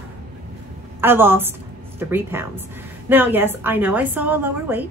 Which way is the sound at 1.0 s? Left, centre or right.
Centre.